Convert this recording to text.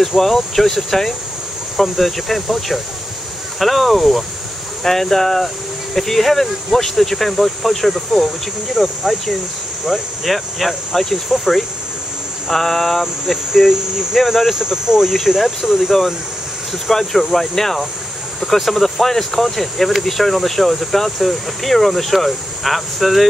Wild, Joseph Tame from the Japan Podshow. Hello! And if you haven't watched the Japan Podshow before, which you can get off iTunes, right? Yep. iTunes for free. If you've never noticed it before, you should absolutely go and subscribe to it right now, because some of the finest content ever to be shown on the show is about to appear on the show. Absolutely.